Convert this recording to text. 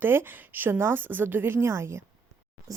Те, що нас задовільняє.